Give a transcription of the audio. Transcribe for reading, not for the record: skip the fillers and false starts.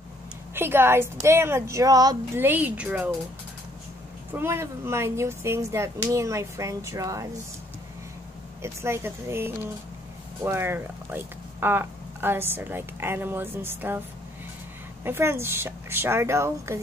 Hey guys, today I'm gonna draw Bladro. From one of my new things that me and my friend draws. It's like a thing where like us are like animals and stuff. My friend's Shardo, because